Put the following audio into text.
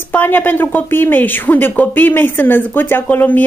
Spania pentru copiii mei și unde copiii mei sunt născuți, acolo mie.